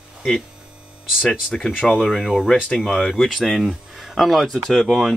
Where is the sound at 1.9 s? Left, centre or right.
Centre.